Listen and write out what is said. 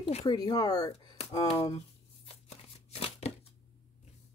Pretty hard.